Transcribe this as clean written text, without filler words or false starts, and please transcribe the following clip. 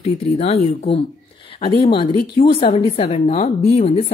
53 தான் இருக்கும். அதே மாதிரி Q 77னா B வந்து.